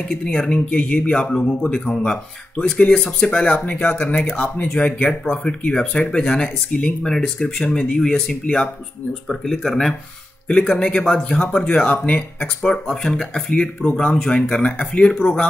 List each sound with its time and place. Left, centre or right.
0.1 s speech: centre
9.3 s speech: centre
10.5 s speech: left
12.8 s speech: centre